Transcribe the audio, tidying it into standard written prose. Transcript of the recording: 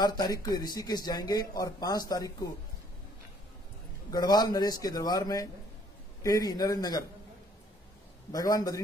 4 तारीख को ऋषिकेश जाएंगे और 5 तारीख को गढ़वाल नरेश के दरबार में टेहरी नरेंद्र नगर भगवान बद्री।